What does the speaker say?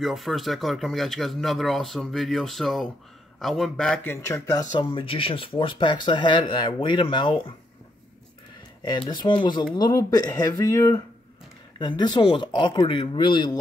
Your first Deck Collector coming at you guys another awesome video. So I went back and checked out some Magician's Force packs I had, and I weighed them out. And this one was a little bit heavier, and this one was awkwardly really